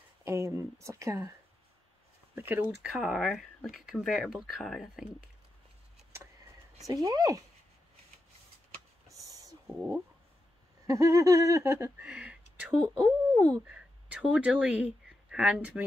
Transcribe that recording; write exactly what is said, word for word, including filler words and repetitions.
Um, it's like a like an old car, like a convertible car, I think. So yeah. So to oh, totally handmade.